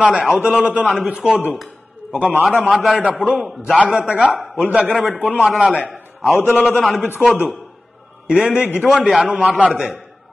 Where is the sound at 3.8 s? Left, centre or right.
Right.